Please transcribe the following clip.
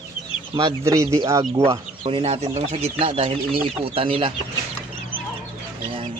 Madre de Agua. Kunin natin itong sa gitna dahil iniiputan nila. Ayan.